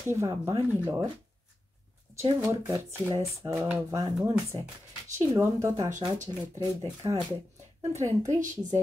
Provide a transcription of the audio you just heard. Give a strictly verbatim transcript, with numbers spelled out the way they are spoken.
Perspectiva banilor, ce vor cărțile să vă anunțe? Și luăm tot așa cele trei decade. Între întâi și zece.